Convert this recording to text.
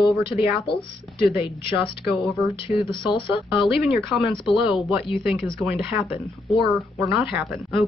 Over to the apples? Do they just go over to the salsa? Leave in your comments below what you think is going to happen or not happen.